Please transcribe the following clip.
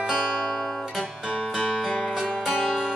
(no speech)